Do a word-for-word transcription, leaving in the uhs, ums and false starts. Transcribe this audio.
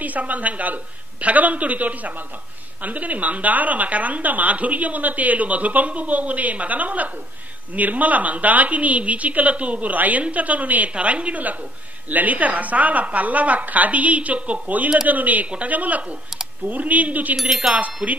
సంబంధం కాదు, భగవంతుడితోటి సంబంధం. అందుకని మందార మకరంద మాధుర్యమున తేలు మధుపంపు బోవునే మదనములకు, నిర్మల మందాకిని వీచికల తూగు రాయంచనునే తరంగిణులకు, లలిత రసాల పల్లవ ఖాదియై చొక్కు కోయిలజనునే కుటజములకు, పూర్ణేందు చంద్రికా స్ఫురి.